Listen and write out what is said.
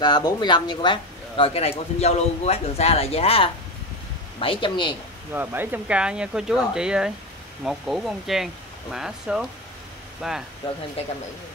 45 nha cô bác. Rồi cái này con xin giao lưu cô bác gần xa là giá 700 ngàn. Rồi 700k nha cô chú anh chị ơi. Một củ bông trang, mã số 3. Cho thêm cây cam Mỹ.